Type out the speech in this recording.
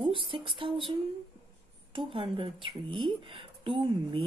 6203 to